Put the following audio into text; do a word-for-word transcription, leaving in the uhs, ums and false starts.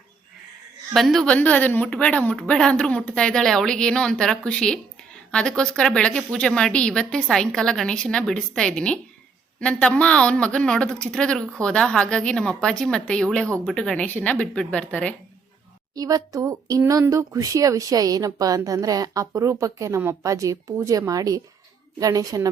ಬಂದು ಬಂದು ಅದನ್ನ ಮುಟ್ಬೇಡ ಮುಟ್ಬೇಡ ಅಂದ್ರೂ ಮುಟ್ತಾ ಇದ್ದಾಳೆ. ಅವಳಿಗೇನೋ ಒಂಥರ ಖುಷಿ. ಅದಕ್ಕೋಸ್ಕರ ಬೆಳಗ್ಗೆ ಪೂಜೆ ಮಾಡಿ ಇವತ್ತೇ ಸಾಯಂಕಾಲ ಗಣೇಶನ ಬಿಡಿಸ್ತಾ ಇದ್ದೀನಿ. ನನ್ನ ತಮ್ಮ ಅವನ ಮಗನ ನೋಡೋದಕ್ಕೆ ಚಿತ್ರದುರ್ಗಕ್ಕೆ ಹೋದ. ಹಾಗಾಗಿ ನಮ್ಮ ಅಪ್ಪಾಜಿ ಮತ್ತೆ ಇವಳೇ ಹೋಗ್ಬಿಟ್ಟು ಗಣೇಶನ ಬಿಟ್ಬಿಟ್ಟು ಬರ್ತಾರೆ. ಇವತ್ತು ಇನ್ನೊಂದು ಖುಷಿಯ ವಿಷಯ ಏನಪ್ಪ ಅಂತಂದರೆ, ಅಪರೂಪಕ್ಕೆ ನಮ್ಮ ಅಪ್ಪಾಜಿ ಪೂಜೆ ಮಾಡಿ ಗಣೇಶನ.